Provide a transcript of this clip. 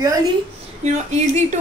Really, easy to